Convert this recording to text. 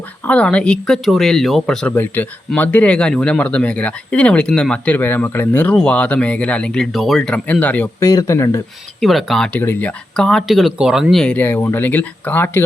അതാണ് equatorial low pressure belt, മധ്യരേഖ ന്യൂനമർദ്ദ മേഖല. ഇതിനെ വിളിക്കുന്ന മറ്റൊരു പേരാ മക്കളെ നിർവാത മേഖല അല്ലെങ്കിൽ ഡോൾഡ്രം. എന്താ അറിയോ? പേര് തന്നെ ഉണ്ട്. ഇവിടെ കാറ്റുകളില്ല. കാറ്റുകൾ കുറഞ്ഞ ഏരിയ ആയതുകൊണ്ട് അല്ലെങ്കിൽ കാറ്റുകൾ